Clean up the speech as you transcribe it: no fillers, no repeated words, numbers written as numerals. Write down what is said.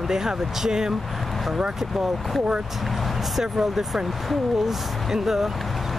They have a gym, a racquetball court, several different pools in the